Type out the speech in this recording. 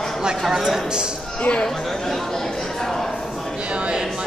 Like karate. Yeah. Yeah, I am.